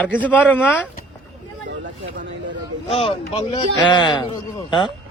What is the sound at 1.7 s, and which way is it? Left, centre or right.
Speech, right.